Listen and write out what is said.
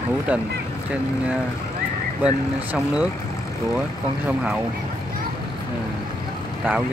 Hữu tình trên bên sông nước của con sông Hậu, tạo.